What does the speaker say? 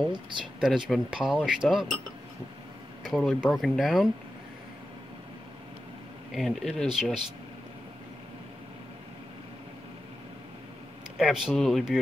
Bolt that has been polished up, totally broken down, and it is just absolutely beautiful.